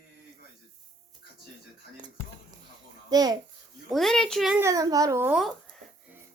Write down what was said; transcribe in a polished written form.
네, 오늘의 출연자는 바로.